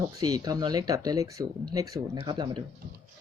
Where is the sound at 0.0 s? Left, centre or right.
Centre.